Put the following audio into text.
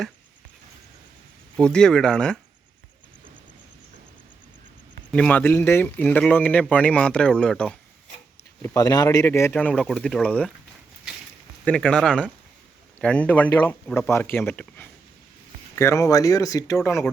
പുതിയ വീടാണ്. ഇനി മതിലിന്റെയും ഇന്റർലോക്കിന്റെയും പണി മാത്രമേ ഉള്ളൂ കേട്ടോ. ഒരു 16 അടിയുടെ ഗേറ്റാണ് ഇവിടെ കൊടുത്തിട്ടുള്ളത്. ഇതിന് കിണറാണ്. 2 വണ്ടിയോളം ഇവിടെ പാർക്ക് ചെയ്യാൻ പറ്റും. കയറുമ്പോൾ വലിയൊരു സിറ്റ് ഔട്ടാണ്.